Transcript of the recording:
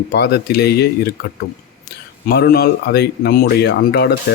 பாதத்திலேயே இருக்கட்டும். மறுநாள் அதை நம்முடைய அன்றாட.